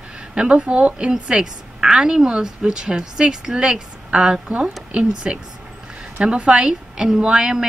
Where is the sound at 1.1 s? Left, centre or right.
Centre.